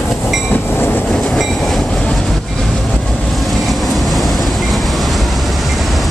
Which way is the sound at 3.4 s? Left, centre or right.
Centre.